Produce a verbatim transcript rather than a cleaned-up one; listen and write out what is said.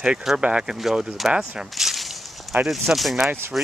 Take her back and go to the bathroom. I did something nice for